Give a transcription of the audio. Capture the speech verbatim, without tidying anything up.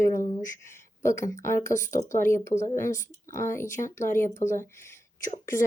Olmuş. Bakın, arka stoplar yapılı, ön jantlar yapılı. Çok güzel.